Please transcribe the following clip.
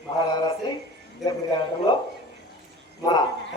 మహారాజశ్రీ తిరుపతి కార్యక్రమంలో మన.